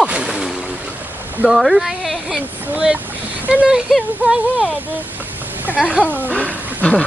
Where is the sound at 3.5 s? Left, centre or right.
Centre.